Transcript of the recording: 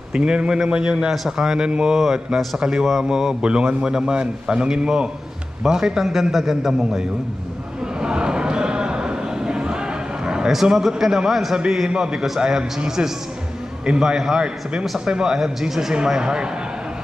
Tingnan mo naman yung nasa kanan mo at nasa kaliwa mo, bulungan mo naman, tanungin mo, bakit ang ganda-ganda mo ngayon? Eh, sumagot ka naman, sabihin mo, because I have Jesus in my heart. Sabihin mo sa mo, I have Jesus in my heart.